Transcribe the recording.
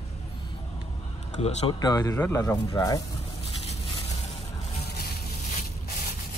Cửa sổ trời thì rất là rộng rãi.